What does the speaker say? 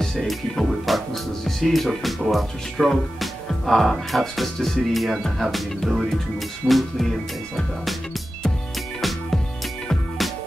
Say people with Parkinson's disease or people after stroke have spasticity and have the inability to move smoothly and things like that.